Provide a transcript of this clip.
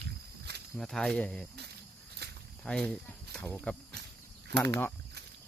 มาถ่ายเขากับมันเนาะ